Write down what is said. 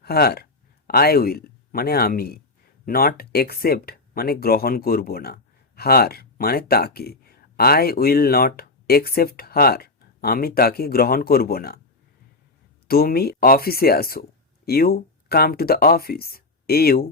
her. I will মানে আমি, not accept মানে গ্রহণ করব না, হার মানে তাকে। I will not accept her. আমি তাকে গ্রহণ করব না। তুমি অফিসে আসো। You come to the office. You.